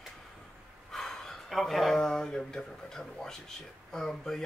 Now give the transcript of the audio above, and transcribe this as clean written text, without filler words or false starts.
Okay. Yeah, we definitely got time to wash this shit. But yeah.